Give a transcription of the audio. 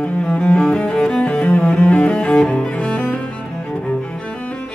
(no speech)